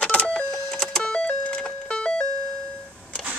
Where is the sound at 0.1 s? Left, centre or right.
Left.